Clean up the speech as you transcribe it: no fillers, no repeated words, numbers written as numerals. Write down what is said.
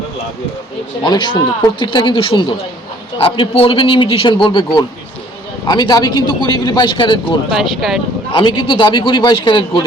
অনেক সুন্দর, প্রত্যেকটা কিন্তু সুন্দর। আপনি পরবেন, ইমিটেশন বলবে গোল্ড। আমি দাবি কিন্তু করি এগুলি 22 carat gold. 22 carat. আমি কিন্তু দাবি করি 22 ক্যারেট গোল্ড।